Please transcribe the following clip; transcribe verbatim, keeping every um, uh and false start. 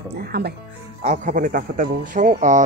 Hambai. Khapani takhuk tei bukhuk song.